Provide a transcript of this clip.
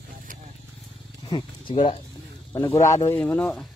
Siguro, panigurado ini, mano.